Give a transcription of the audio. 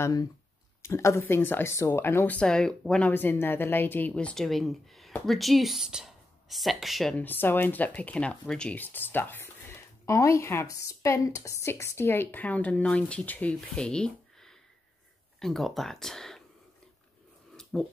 And other things that I saw. And also when I was in there, the lady was doing reduced section. So I ended up picking up reduced stuff. I have spent £68.92 and got that.